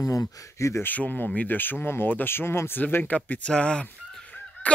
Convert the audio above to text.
Ide šumom, ide šumom, oda šumom crvenkapica.